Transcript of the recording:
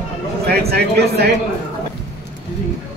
Side, side, please, side.